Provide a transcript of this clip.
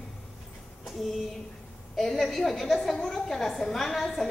Y él le dijo, yo le aseguro que a la semana se le